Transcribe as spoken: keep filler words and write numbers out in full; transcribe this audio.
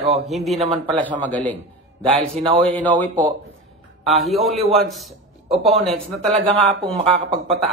Hindi naman pala siya magaling. Dahil si Naoya Inoue po, uh, he only wants opponents na talaga nga pong makakapagpataas.